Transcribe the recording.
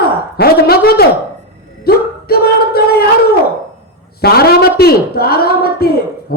ಹೌದು, ಮಗುದು. ದುಃಖ ಮಾಡ್ತಾಳೆ ಯಾರು? ತಾರಾಮತಿ. ತಾರಾಮತಿ.